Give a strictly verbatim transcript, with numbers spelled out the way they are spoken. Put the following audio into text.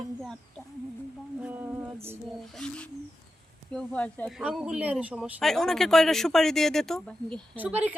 কেউ পয়সা। আঙ্গুলের সমস্যা। আর ওনাকে কয়টা সুপারি দিয়ে দে তো। সুপারি।